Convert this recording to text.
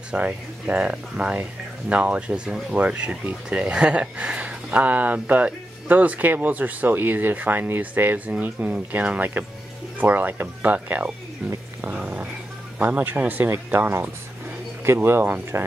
Sorry that my knowledge isn't where it should be today. But those cables are so easy to find these days, and you can get them for like a buck out. Why am I trying to say McDonald's? Goodwill, I'm trying.